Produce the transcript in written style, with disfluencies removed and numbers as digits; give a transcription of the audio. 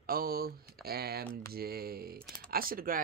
OMG. I should have grabbed.